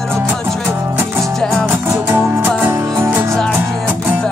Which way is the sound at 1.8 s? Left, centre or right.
Right.